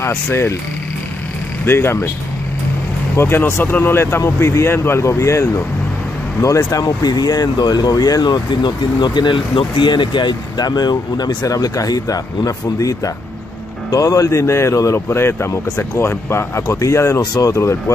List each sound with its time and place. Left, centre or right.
0.0 s speech: left
1.7 s speech: left
3.2 s speech: left
11.4 s speech: left